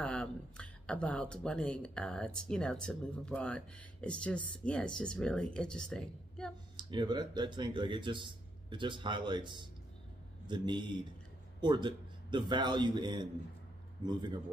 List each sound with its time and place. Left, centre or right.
0.0 s speech: centre
6.8 s speech: centre